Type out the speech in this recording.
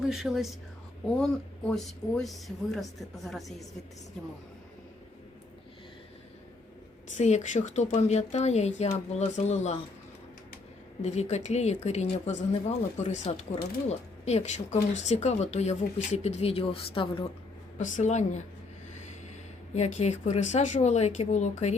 Залишилось. Он ось-ось виросте. Зараз я її звідти зніму. Це, якщо хто пам'ятає, я була залила дві котлеї, коріння позгнивало, пересадку робила. Якщо комусь цікаво, то я в описі під відео вставлю посилання, як я їх пересаджувала, яке було коріння.